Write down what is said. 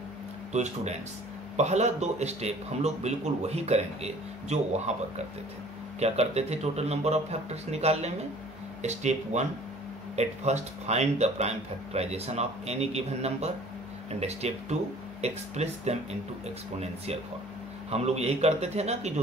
तो स्टूडेंट्स, पहला दो स्टेप हम लोग बिल्कुल वही करेंगे जो वहां पर करते थे। क्या करते थे total number of factors निकालने में? Step 1, at first find the prime factorization of any given number and step 2, express them into exponential form. हम लोग यही करते थे ना कि जो